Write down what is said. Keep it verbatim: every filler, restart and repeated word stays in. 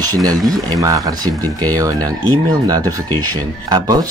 Additionally, ay makaka-receive din kayo ng email notification about.